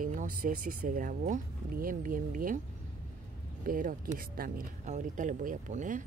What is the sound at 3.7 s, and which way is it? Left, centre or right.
Speech, right.